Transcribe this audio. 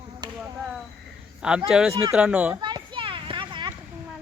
आमच्या वेळेस मित्रांनो.